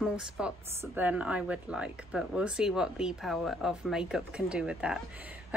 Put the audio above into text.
More spots than I would like, but we'll see what the power of makeup can do with that.